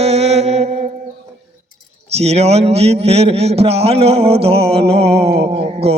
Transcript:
চিরঞ্জীবের প্রাণ ধন।